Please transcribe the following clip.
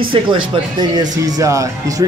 He's ticklish, but the thing is, he's really.